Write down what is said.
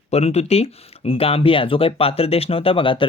परंतु ती गांबिया जो काही पात्र देश नव्हता बघा, तर.